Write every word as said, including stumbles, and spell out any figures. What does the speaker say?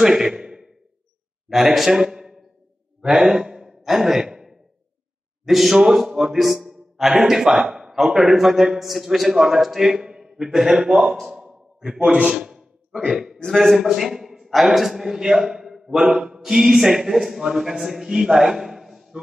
Situated, direction, when and where. This shows or this identify how to identify that situation or that state with the help of preposition. Okay, this is very simple thing. I will just make here one key sentence, or you can say key line.